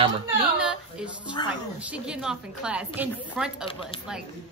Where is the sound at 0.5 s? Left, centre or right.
Centre.